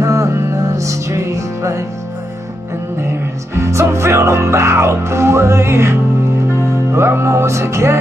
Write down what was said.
On the street light, and there is something about the way I'm always again.